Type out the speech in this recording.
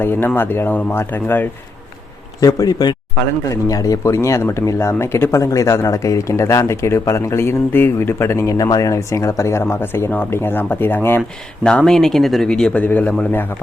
என்ன மாதிரியான ஒரு மாற்றங்கள், எப்படி பலன்களை நீங்கள் அடைய போகிறீங்க, அது மட்டும் இல்லாமல் கெடு பலன்கள் ஏதாவது நடக்க இருக்கின்றதா, அந்த கெடு பலன்கள் இருந்து விடுபட நீங்கள் என்ன மாதிரியான விஷயங்களை பரிகாரமாக செய்யணும் அப்படிங்கிறதெல்லாம் பற்றி தாங்க நாம இன்னைக்கு இந்த ஒரு வீடியோ பதிவுகளில் முழுமையாக.